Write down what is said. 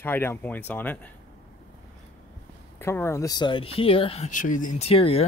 Tie down points on it. Come around this side here, I'll show you the interior.